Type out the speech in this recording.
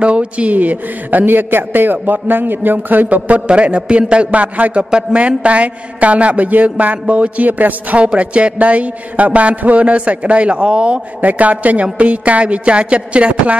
ដូចជានាគទេវបុត្រនឹង ញាតិញោមឃើញព្រះពុទ្ធបរិនិព្វានទៅបាត់ហើយក៏ពិតមែន តែកាលណាបើយើងបានបូជាព្រះស្តូបព្រះចេតិយ បានធ្វើនៅសេចក្តីល្អដែលកើតចេញអំពីកាយវាចាចិត្តជ្រះថ្លា។